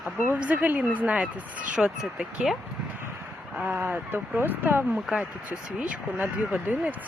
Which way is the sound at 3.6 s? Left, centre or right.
Right.